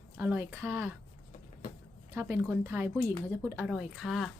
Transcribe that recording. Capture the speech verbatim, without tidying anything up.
อร่อยค่ะ ถ้าเป็นคนไทยผู้หญิงเขาจะพูดอร่อยค่ะ